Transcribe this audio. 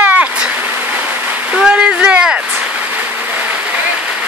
What is that?